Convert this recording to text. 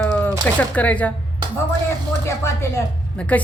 कशात करायच्या? बघून मोठ्या पातेल्यात. कशा?